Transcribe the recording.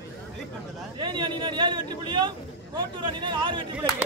தேனி அணியினர் 7 வெற்றி புள்ளியும், கோட்டூர் அணியினர் 6 வெற்றி புள்ளியும்.